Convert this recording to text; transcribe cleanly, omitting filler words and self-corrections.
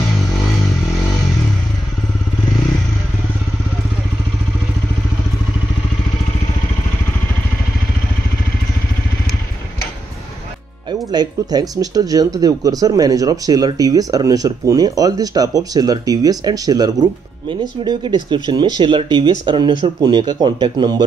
I would like to thanks Mr. Jayant Devkar sir, manager of Shelar TVS Aranyeshwar Pune, all the staff of Shelar TVS and Shelar Group. मैंने इस video के description में Shelar TVS Aranyeshwar Pune का contact number.